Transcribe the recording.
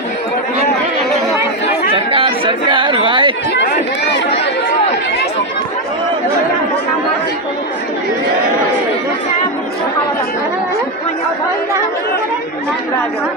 સરકાર સરકાર ભાઈ.